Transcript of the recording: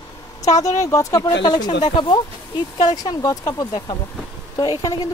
চাদরের গজ কাপড়ের কালেকশন দেখাবো, ঈদ কালেকশন গজ কাপড় দেখাবো। তো এখানে কিন্তু।